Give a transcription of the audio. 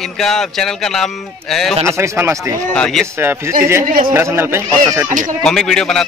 इनका चैनल का नाम है आसामीज फन मस्ती। हाँ, ये विजिट कीजिए मेरा चैनल पे और सब्सक्राइब कीजिए। कॉमिक वीडियो बना।